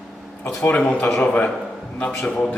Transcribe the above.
Otwory montażowe na przewody.